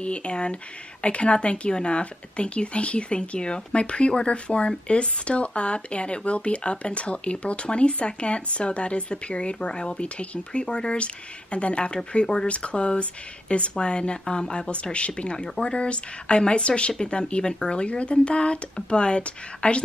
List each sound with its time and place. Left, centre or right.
0.0 s speech: left
14.5 s speech: left